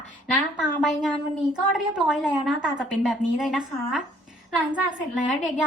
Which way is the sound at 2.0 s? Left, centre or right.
Centre.